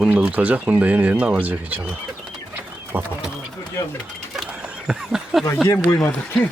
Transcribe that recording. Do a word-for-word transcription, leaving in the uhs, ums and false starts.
Bunu da tutacak, bunu da yeni yerine alacak inşallah. Bak bak bak. Ulan yem koymadık ki.